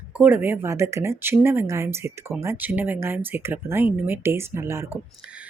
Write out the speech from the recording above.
கூடவே வதக்குன சின்ன வெங்காயம் சேர்த்துக்கோங்க. சின்ன வெங்காயம் சேர்க்குறப்ப தான் இன்னுமே டேஸ்ட் நல்லாயிருக்கும்.